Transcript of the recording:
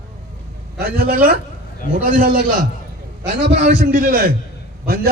काय दिसायला लागला? मोठा दिसायला लागला. त्यांना पण आरक्षण दिलेलं आहे. बंजारा.